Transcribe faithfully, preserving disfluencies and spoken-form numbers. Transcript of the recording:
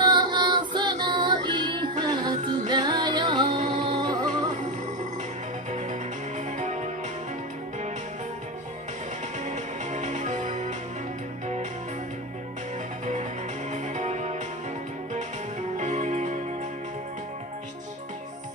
せないはずだよ。